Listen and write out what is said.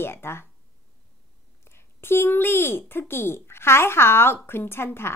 的。听力 듣기 还好 괜찮다.